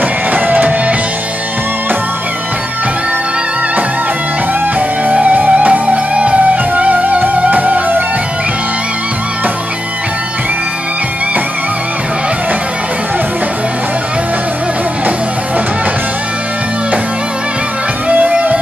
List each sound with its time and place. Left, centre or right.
0.3 s music: right
4.7 s music: right
18.0 s music: right